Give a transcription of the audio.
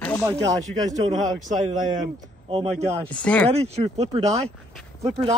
Oh my gosh, you guys don't know how excited I am. Oh my gosh. It's there. Ready? Should we flip or die? Flip or die?